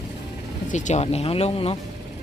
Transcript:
เพิ่นสิจอดให้เฮาลงเนาะ